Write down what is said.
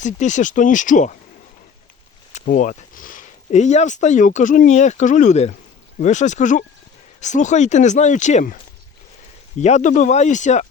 Тисяч то ніщо. От. І я встаю, кажу, ні, кажу, люди, ви щось, кажу, слухаєте, не знаю чим. Я добиваюся.